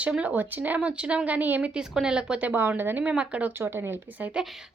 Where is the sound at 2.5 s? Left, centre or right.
Right.